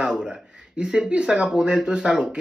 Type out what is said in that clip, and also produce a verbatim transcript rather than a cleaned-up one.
Aura y se empiezan a poner toda esa loquera.